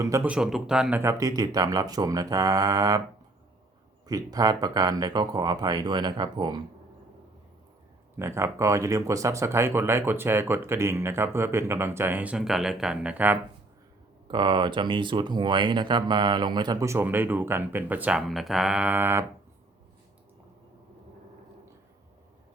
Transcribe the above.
ท่านผู้ชมทุกท่านนะครับที่ติดตามรับชมนะครับ ผิดพลาดประการใดก็ขออภัยด้วยนะครับผม นะครับก็อย่าลืมกด Subscribe กดไลค์กดแชร์กดกระดิ่งนะครับ เพื่อเป็นกำลังใจให้ซึ่งกันและกันนะครับ ก็จะมีสูตรหวยนะครับ มาลงให้ท่านผู้ชมได้ดูกันเป็นประจำนะครับ